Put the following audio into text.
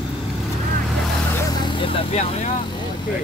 Yiem daaih mbiangh nyei.